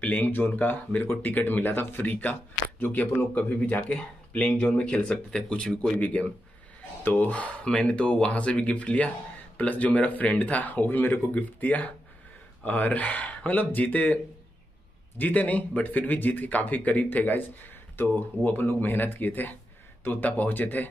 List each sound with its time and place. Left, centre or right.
0.0 s speech: left
3.3 s speech: left